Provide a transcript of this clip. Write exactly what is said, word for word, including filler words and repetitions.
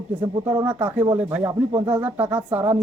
করতেছেন। প্রতারণা কাকে বলে ভাই? আপনি পঞ্চাশ হাজার টাকা চারা।